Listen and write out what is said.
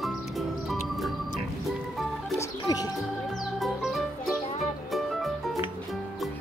It's a piggy.